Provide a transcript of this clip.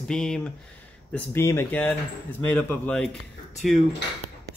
Beam. This beam again is made up of like two